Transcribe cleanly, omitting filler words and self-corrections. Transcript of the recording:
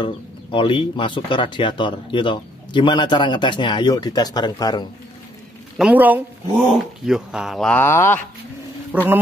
oli masuk ke radiator, gitu. Gimana cara ngetesnya? Ayo dites bareng-bareng. Nemu rong? Yo alah. Rong nemu.